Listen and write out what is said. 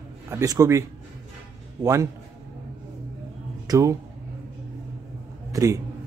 अब इसको भी 1 2 3।